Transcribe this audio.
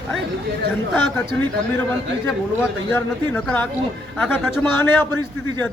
અરે, જનતા કચ્છની ખમીરવંતી છે, બોલવા તૈયાર નથી, નકર આખા કચ્છમાં આને આ પરિસ્થિતિ છે.